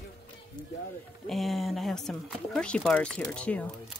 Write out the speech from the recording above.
And I have some Hershey bars here too.